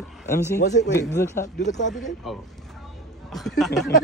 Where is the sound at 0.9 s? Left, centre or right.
Centre.